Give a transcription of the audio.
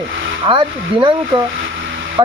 आज दिनांक.